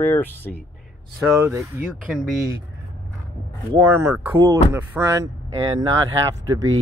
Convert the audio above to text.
Rear seat so that you can be warm or cool in the front and not have to be